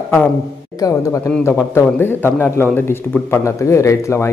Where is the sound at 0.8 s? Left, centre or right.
Left.